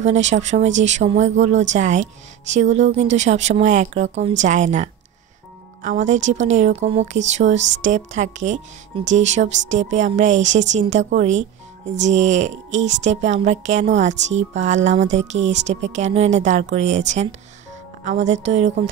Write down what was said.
জীবনে সবসময় যে সময়গুলো যায় সেগুলোও কিন্তু সবসময় একরকম যায় না। আমাদের জীবনে এরকমও কিছু স্টেপ থাকে, যেসব স্টেপে আমরা এসে চিন্তা করি যে এই স্টেপে আমরা কেন আছি বা আল্লাহ আমাদেরকে এই স্টেপে কেন এনে দাঁড় করিয়েছেন। আমাদের তো এরকম।